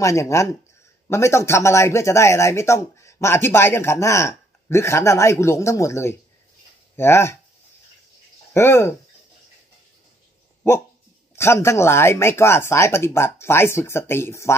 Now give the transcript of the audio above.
มันอย่างนั้น มันไม่ต้องทำอะไรเพื่อจะได้อะไรไม่ต้องมาอธิบายเรื่องขันธ์ห้าหรือขันธ์อะไรกูหลงทั้งหมดเลย นะ พวก ท่านทั้งหลายไม่กล้าสายปฏิบัติฝ่ายฝึกสติ